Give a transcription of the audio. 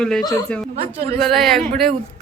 চলে এসেছে। দুপুরবেলায় একবারে।